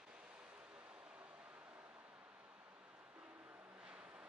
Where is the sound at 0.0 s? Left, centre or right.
Centre.